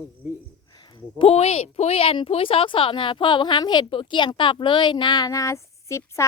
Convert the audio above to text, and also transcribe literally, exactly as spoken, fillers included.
บิบุ พุยพุยอันพุยซอกสอบนะพ่อบ่ห้ามเห็ดเกี่ยงตับเลยหน้าหน้าสิบ